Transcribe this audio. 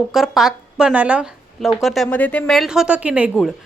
लवकर पाक बनायला लवकर त्यामध्ये ते मेल्ट होतं की नाही गूळ.